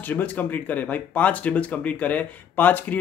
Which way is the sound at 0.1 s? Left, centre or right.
Left.